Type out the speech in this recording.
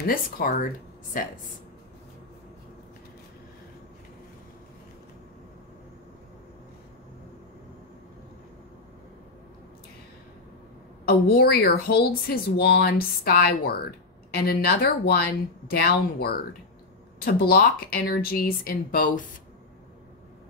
This card says, a warrior holds his wand skyward and another one downward to block energies in both.